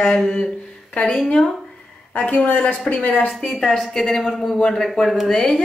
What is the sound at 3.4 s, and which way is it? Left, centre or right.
A woman's voice, centre.